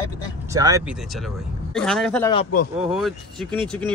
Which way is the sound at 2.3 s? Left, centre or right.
Left.